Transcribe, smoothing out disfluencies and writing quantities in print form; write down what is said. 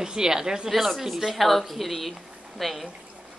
Yeah, there's the Hello Kitty. This is the Hello Kitty thing.